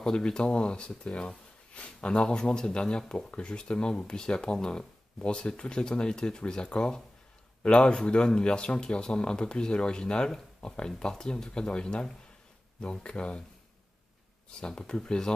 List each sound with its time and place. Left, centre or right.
0.0 s speech: centre
14.6 s speech: centre